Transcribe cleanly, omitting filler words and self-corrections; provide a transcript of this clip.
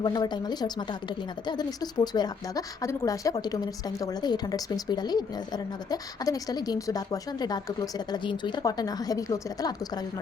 1 hour ಟೈಮಲ್ಲಿ shirts ಮಾತ್ರ ಹಾಕಿದ್ರೆ ಕ್ಲೀನ್ ಆಗುತ್ತೆ. ಅದು next sports wear ಹಾಕಿದಾಗ ಅದನ್ನು ಕೂಡ ಅಷ್ಟೇ 42 ಮಿನಿಟ್ಸ್ ಟೈಮ್ ತೊಗೊಳುತ್ತೆ. 800 ಸ್ಪಿನ್ ಸ್ಪೀಡಲ್ಲಿ ರನ್ ಆಗುತ್ತೆ. ಅದೇ ನೆಕ್ಸ್ಟಲ್ಲಿ jeans dark wash, ಅಂದರೆ ಡಾರ್ಕ್ ಕ್ಲೋತ್ಸ್ ಇರುತ್ತಲ್ಲ, ಜೀನ್ಸು ಈ ಥರ cotton heavy clothes ಇರುತ್ತಲ್ಲ, ಅದಕ್ಕೋಸ್ಕರ ಯೂಸ್.